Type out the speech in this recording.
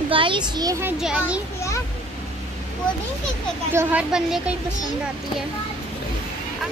Guys ये है jelly जो हर बंदे को ही पसंद आती है।